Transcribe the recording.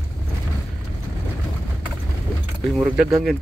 Uy, murag daghang yun.